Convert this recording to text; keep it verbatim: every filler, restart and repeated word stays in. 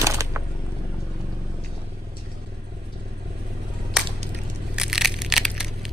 (no speech)